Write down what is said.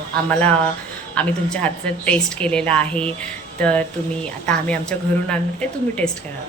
आम्ही तुमच्या हातचं टेस्ट केलेलं आहे, तर तुम्ही आता आम्ही आमच्या घरून आणणार ते तुम्ही टेस्ट करा.